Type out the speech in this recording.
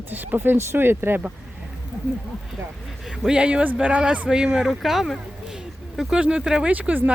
Це ж по феншую треба. Бо я його збирала своїми руками, то кожну травичку знаю.